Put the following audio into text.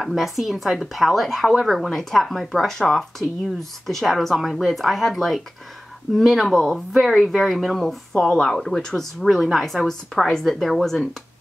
Messy inside the palette. However, when I tapped my brush off to use the shadows on my lids, I had like minimal, very, very minimal fallout, which was really nice. I was surprised that there wasn't